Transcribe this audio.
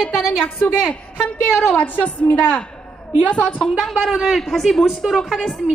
했다는 약속에 함께하러 와주셨습니다. 이어서 정당 발언을 다시 모시도록 하겠습니다.